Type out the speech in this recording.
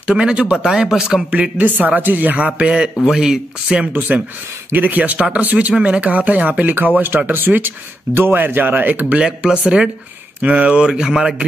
तो मैंने जो बताया बस कंप्लीटली सारा चीज यहाँ पे है, वही same to same. ये देखिए स्टार्टर स्विच में मैंने कहा था, यहाँ पे लिखा हुआ स्टार्टर स्विच दो वायर जा रहा है, एक black plus red और हमारा।